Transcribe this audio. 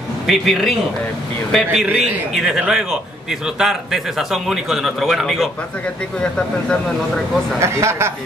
Pipirrín, Pepirrín, y desde luego disfrutar de ese sazón único de nuestro buen amigo. Lo que pasa es que Tico ya está pensando en otra cosa.